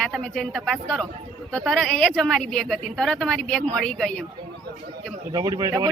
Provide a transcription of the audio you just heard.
આ તમે જઈને તપાસ કરો, તો તરત એ જ અમારી બેગ હતી ને તરત અમારી બેગ મળી ગઈ એમ કે. ઢબુડીભાઈ.